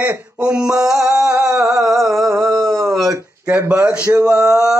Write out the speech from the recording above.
उम्मत के बख्शवा।